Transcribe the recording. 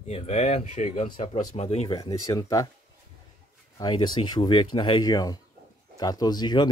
Inverno chegando, se aproximando do inverno. Esse ano tá ainda sem chover aqui na região. 14 de janeiro.